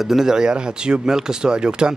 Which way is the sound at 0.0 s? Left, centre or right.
Centre.